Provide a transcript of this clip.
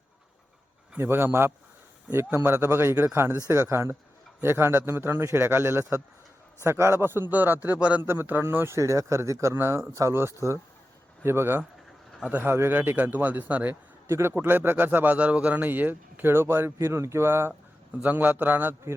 हे बघा, माप एक नंबर. आता बघा, इकडे खांड दिसते का खांड? या खांडात मित्रांनो शेळ्या काढलेल्या असतात. सकाळपासून तर रात्रीपर्यंत मित्रांनो शेळ्या खरेदी करणं चालू असतं. हे बघा, आता हा वेगळ्या ठिकाणी तुम्हाला दिसणार आहे. तिकडे कुठल्याही प्रकारचा बाजार वगैरे नाही आहे. खेडोपाडी फिरून किंवा जंगलात रानात फिरून.